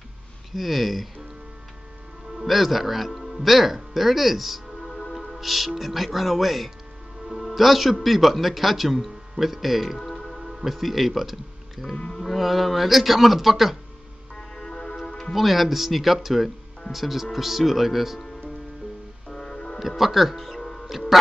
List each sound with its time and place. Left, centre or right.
0.5 s a man's voice: centre
2.3 s a man's voice: centre
14.3 s music: centre
15.3 s a man's voice: centre
19.2 s music: centre
20.0 s a man's voice: centre
21.1 s a sound: centre